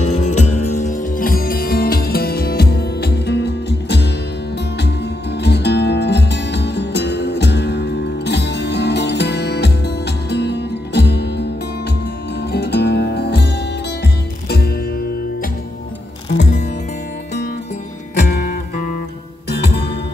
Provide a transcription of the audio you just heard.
(no speech)